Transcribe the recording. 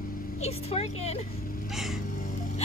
He's twerking.